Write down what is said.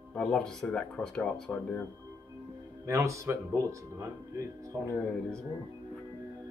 I'd love to see that cross go upside down. Man, I'm sweating bullets at the moment. Jeez, it's hot. Yeah, it is warm.